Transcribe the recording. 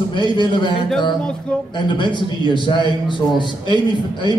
Mee willen werken en de mensen die hier zijn, zoals Amy.